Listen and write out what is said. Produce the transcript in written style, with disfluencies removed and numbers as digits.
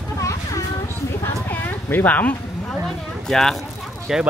Mỹ phẩm nè. Mỹ phẩm. Dạ. Kế.